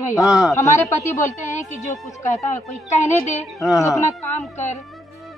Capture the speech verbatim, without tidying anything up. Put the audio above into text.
भैया। हाँ, हमारे पति बोलते हैं कि जो कुछ कहता है कोई कहने दे, हाँ, तू अपना काम कर।